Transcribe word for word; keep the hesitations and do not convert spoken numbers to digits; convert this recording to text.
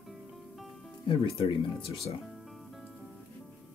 Every thirty minutes or so.